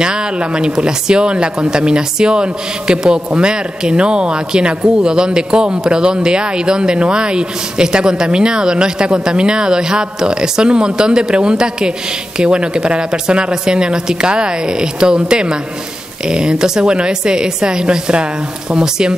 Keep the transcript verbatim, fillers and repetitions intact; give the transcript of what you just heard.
La manipulación, la contaminación, qué puedo comer, qué no, a quién acudo, dónde compro, dónde hay, dónde no hay, está contaminado, no está contaminado, es apto. Son un montón de preguntas que, que bueno, que para la persona recién diagnosticada es, es todo un tema. Eh, entonces, bueno, ese, esa es nuestra, como siempre,